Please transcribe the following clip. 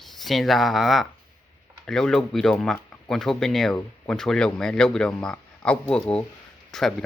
Sensor ကအလုပ်လုပ်ပြီးတော့မှ control panel ကို control လုပ်မယ်လုပ်ပြီးတော့မှ output ကိုထွက်ပြီး။